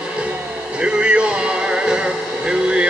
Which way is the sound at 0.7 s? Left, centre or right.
Centre.